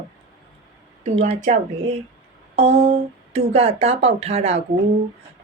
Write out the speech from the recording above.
သူကကြောက်တယ်။အော်သူကသားပေါက်ထားတာကို။